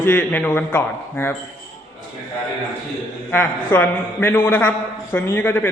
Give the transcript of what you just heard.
ที่เมนูกันก่อนนะครับ แม่ค้าแนะนำชื่อ อ่ะส่วนเมนูนะครับ ส่วนนี้ก็จะเป็น